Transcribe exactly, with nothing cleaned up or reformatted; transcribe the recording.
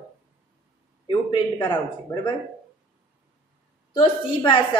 એવું પ્રિન્ટ કરાવવું છે, બરાબર? તો સી ભાષા.